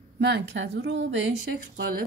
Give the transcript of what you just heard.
من کدو رو به این شکل قالب.